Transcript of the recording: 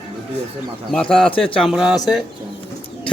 মাথা আছে, চামড়া আছে।